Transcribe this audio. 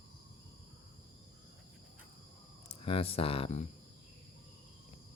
53